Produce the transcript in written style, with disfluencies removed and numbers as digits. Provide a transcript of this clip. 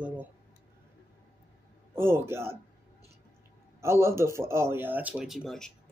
Little. Oh, God. I love the... Oh, yeah, that's way too much.